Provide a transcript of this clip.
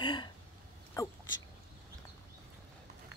Ouch.